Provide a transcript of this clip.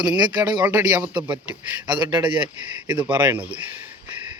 നിങ്ങൾക്കാണെങ്കിൽ already അബദ്ധം പറ്റും. അതുകൊണ്ടാണ് ഞാൻ ഇത് പറയണത്.